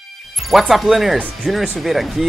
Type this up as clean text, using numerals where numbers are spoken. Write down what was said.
What's up, learners? Junior Silveira aqui.